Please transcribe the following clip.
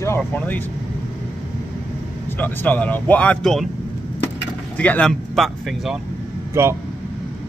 Off one of these. It's not that hard. What I've done to get them back things on, got